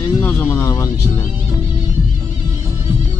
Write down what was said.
İnme o zaman arabanın içinden.